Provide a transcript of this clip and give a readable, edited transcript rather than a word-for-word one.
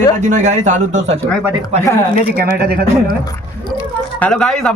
নয় গাইস, আলুর দোষ আছে। আমি পাটে ক্যামেরাটা দেখাতে হবে। Hello guys.